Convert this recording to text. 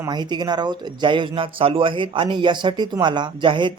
माहिती घेणार आहोत, ज्या योजना चालू आहेत आणि यासाठी तुम्हाला जे आहे.